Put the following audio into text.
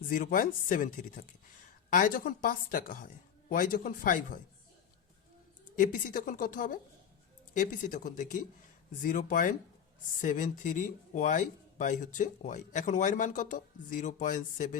0.73 থাকে। আই যখন 5 টাকা হয়, ওয়াই যখন 5 হয়, এপিসি তখন কত হবে? এপিসি তখন দেখি 0.73 Y by হচ্ছে ওয়াই। এখন ওয়াইয়ের মান কত? 0.7।